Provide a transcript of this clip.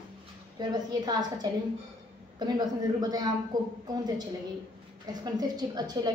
तो बस ये था आज का challenge. Comment box में ज़रूर बताएं आपको कौन से अच्छे लगे, एक्सपेंसिव चिप अच्छे लगे।